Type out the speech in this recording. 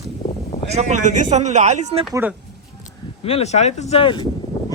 छकुली तर दिसत आलीच नाही पुढं. मी म्हणलं शाळेतच जाईल.